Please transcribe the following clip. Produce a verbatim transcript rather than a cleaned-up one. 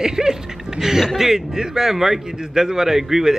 Dude, this man Marky just doesn't want to agree with